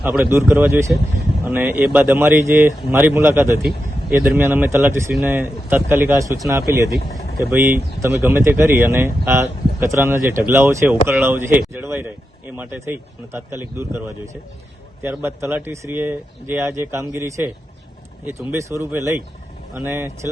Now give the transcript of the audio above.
આપણે દૂર કરવા જોઈશે. અને એ બાદ અમારી જે મારી મુલાકાત હતી એ દરમિયાન અમે તલાટીશ્રીને તાત્કાલિક આ સૂચના આપેલી હતી કે ભાઈ, તમે ગમે તે કરી અને આ કચરાના જે ઢગલાઓ છે, ઉકરડાઓ છે, જળવાઈ રહે એ માટે થઈ અને તાત્કાલિક દૂર કરવા જોઈશે. ત્યારબાદ તલાટીશ્રીએ જે આ જે કામગીરી છે એ ઝુંબેશ સ્વરૂપે લઈ અને છેલ્લા